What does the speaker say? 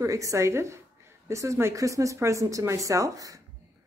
Super excited. This was my Christmas present to myself.